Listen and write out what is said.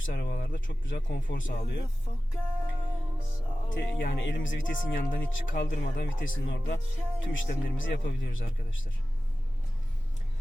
Arabalarda çok güzel konfor sağlıyor. Yani elimizi vitesin yanından hiç kaldırmadan vitesin orada tüm işlemlerimizi yapabiliyoruz arkadaşlar.